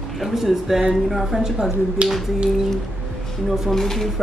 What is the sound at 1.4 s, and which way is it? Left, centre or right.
Speech, centre.